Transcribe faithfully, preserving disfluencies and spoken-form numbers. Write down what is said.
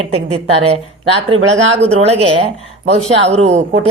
ತೆಗೆದಿರ್ತಾರೆ. ರಾತ್ರಿ ಬೆಳಗಾಗೋದ್ರೊಳಗೆ ಬಹುಶಃ ಅವರು ಕೋಟಿ.